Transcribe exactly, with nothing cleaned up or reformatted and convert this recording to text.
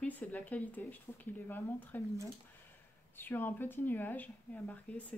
C'est de la qualité, je trouve qu'il est vraiment très mignon. Sur un petit nuage, il y a marqué c'est